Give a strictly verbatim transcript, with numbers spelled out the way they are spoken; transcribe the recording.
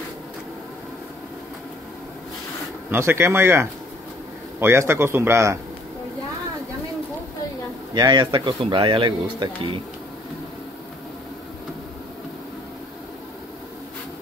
No se quema, oiga. O ya está acostumbrada. Pues ya, ya me gusta, ya. Ya, ya está acostumbrada, ya le gusta aquí.